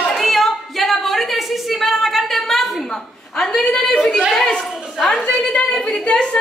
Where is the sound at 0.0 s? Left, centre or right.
Centre.